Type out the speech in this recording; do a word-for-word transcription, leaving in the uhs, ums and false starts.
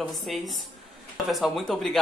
Pra vocês. Pessoal, muito obrigado.